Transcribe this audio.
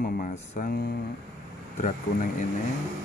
Memasang drat kuning ini.